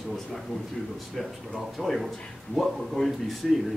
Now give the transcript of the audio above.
So it's not going through those steps. But I'll tell you what we're going to be seeing.